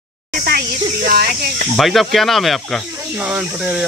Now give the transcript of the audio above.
भाई साहब क्या नाम है आपका? नारायण पटेल।